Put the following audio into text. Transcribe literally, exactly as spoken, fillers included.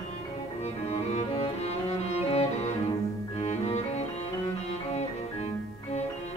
(no speech)